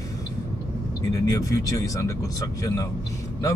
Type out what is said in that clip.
In the near future, is under construction now. Now.